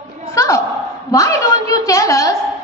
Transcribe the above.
Sir, why don't you tell us